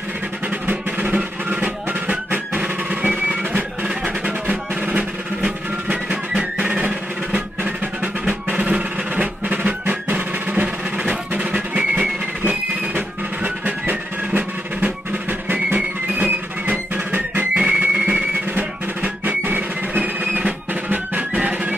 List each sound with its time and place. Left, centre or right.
0.7 s music: right
17.6 s music: right
19.2 s drum: right
20.0 s music: right
20.9 s music: right